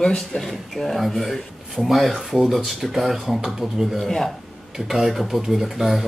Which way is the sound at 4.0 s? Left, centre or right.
Centre.